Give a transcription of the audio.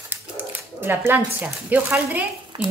La plancha de hojaldre.